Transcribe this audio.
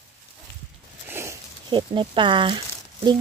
เห็ดในป่า